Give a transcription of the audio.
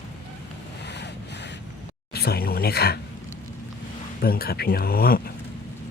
ซอยหนูเนี่ยค่ะ เบิ่งค่ะพี่น้อง